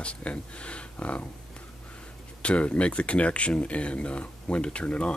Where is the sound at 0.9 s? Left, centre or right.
Left.